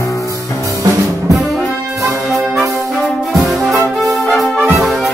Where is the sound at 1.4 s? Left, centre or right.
Centre.